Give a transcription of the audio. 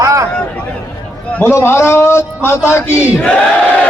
બોલો ભારત માતા કી.